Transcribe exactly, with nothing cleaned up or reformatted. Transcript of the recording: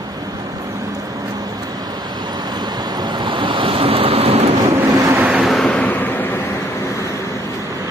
(no speech)